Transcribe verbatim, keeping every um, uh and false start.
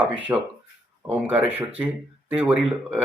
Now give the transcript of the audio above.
अभिषेक ओंकारेश्वरचे ते वरील.